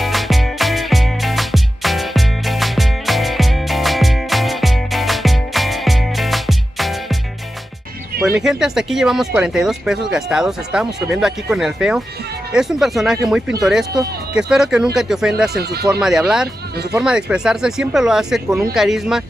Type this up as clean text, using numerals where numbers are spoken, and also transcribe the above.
Pues mi gente, hasta aquí llevamos 42 pesos gastados. Estábamos comiendo aquí con el feo. Es un personaje muy pintoresco que espero que nunca te ofendas en su forma de hablar, en su forma de expresarse. Siempre lo hace con un carisma.